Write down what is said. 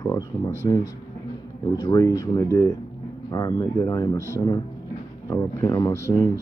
Cross for my sins and was raised from the dead. I admit that I am a sinner. I repent of my sins.